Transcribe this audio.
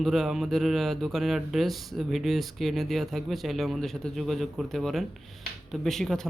বন্ধুরা, আমাদের দোকানের অ্যাড্রেস ভিডিও স্ক্রিনে দেওয়া থাকবে, চাইলে আমাদের সাথে যোগাযোগ করতে পারেন। তো বেশি কথা।